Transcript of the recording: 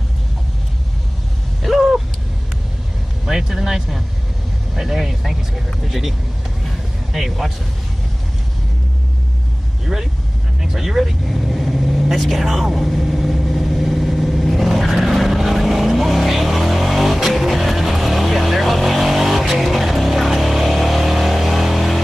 Hello. Wave to the nice man. Right there you. Thank you, sweetheart. Hey, JD. Hey, watch it. You ready? I think so. Are you ready? Let's get it on. Okay. Yeah, they're hugging.